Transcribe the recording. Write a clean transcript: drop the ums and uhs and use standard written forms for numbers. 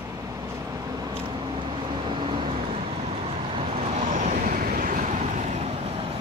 (no speech)